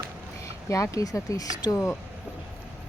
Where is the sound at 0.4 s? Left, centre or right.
Left.